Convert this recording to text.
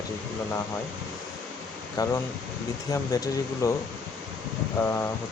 ব্যাটারিগুলো না হয়, কারণ লিথিয়াম ব্যাটারিগুলো।